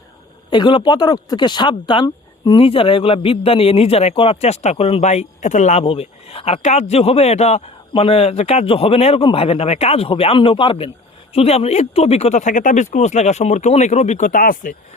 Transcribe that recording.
এগুলো প্রতারক থেকে সাবধান, নিজেরা এগুলা বিদ্যা নিয়ে নিজেরাই করার চেষ্টা করেন ভাই, এতে লাভ হবে। আর কাজ যে হবে এটা মানে যে কাজ যে হবে না এরকম ভাবেন না ভাই, কাজ হবে, আপনিও পারবেন যদি আপনার একটু অভিজ্ঞতা থাকে। তাবিজ কবজ লাগা সম্পর্কে অনেকের অভিজ্ঞতা আছে।